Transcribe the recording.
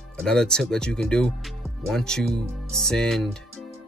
Another tip that you can do, once you send